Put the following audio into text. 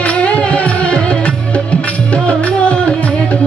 বলো।